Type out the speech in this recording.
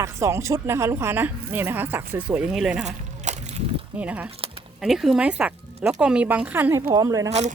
สักสองชุดนะคะ ลูกค้านะนี่นะคะ สักสวยๆอย่างนี้เลยนะคะ นี่นะคะ อันนี้คือไม้สักแล้วก็มีบางขั้นให้พร้อมเลยนะคะลูก